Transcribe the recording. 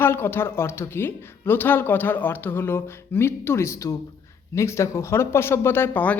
লোথাল কথার অর্থ কি? লোথাল কথার অর্থ হলো মৃত্যুর স্তূপ। নেক্সট দেখো, হরপ্পা সভ্যতায় পাওয়া